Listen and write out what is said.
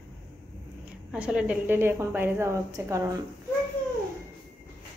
আসলে daily daily এখন বাইরে যাওয়া হচ্ছে, কারণ।